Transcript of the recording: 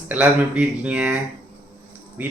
எல்லாரும் எப்படி இருக்கீங்க?